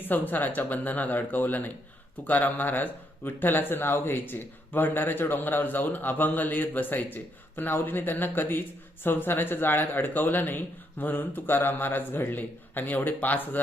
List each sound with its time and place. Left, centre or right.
0.0 s speech: left